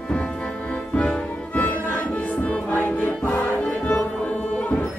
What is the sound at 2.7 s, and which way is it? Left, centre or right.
Music, left.